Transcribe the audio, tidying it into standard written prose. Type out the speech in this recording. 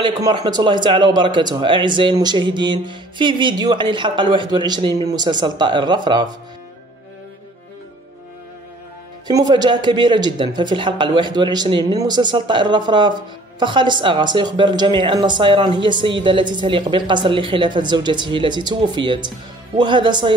عليكم ورحمة الله تعالى وبركاته أعزائي المشاهدين، في فيديو عن الحلقة 21 من مسلسل طائر رفراف. في مفاجأة كبيرة جدا، ففي الحلقة 21 من مسلسل طائر رفراف فخالص أغا سيخبر الجميع أن سيران هي السيدة التي تليق بالقصر لخلافة زوجته التي توفيت، وهذا.